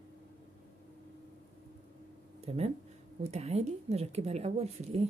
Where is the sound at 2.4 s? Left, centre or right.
Right.